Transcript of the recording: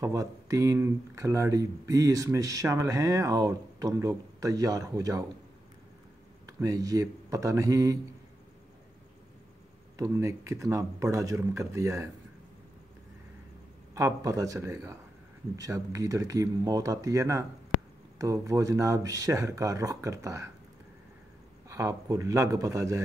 ख़वातीन खिलाड़ी भी इसमें शामिल हैं और तुम लोग तैयार हो जाओ। तुम्हें ये पता नहीं तुमने कितना बड़ा जुर्म कर दिया है। अब पता चलेगा। जब गीदड़ की मौत आती है ना, तो वो जनाब शहर का रुख करता है। आपको लग पता जाए।